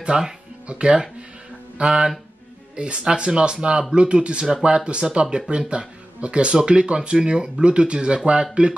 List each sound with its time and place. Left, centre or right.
0.1 s speech: centre